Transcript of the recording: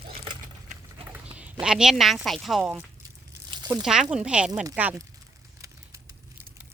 และอันเนี้ยนางสายทอง ขุนช้างขุนแผนเหมือนกัน